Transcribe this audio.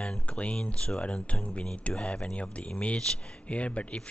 And clean, so I don't think we need to have any of the image here. But if